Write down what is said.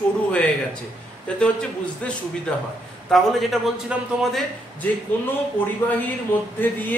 সরু হয়ে গেছে, যাতে হচ্ছে বুঝতে সুবিধা হয়। তাহলে যেটা বলছিলাম তোমাদের, যে কোনো পরিবাহীর মধ্যে দিয়ে।